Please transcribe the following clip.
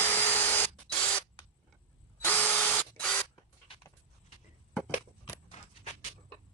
(no speech)